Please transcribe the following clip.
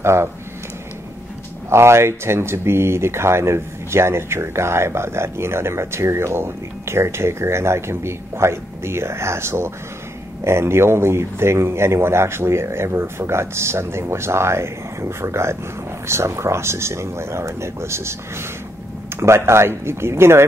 I tend to be the kind of janitor guy about that, you know, the material caretaker, and I can be quite the asshole. And the only thing anyone actually ever forgot something was I, who forgot some crosses in England or necklaces. But you know,